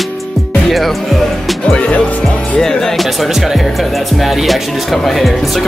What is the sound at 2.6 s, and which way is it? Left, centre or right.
Speech, centre.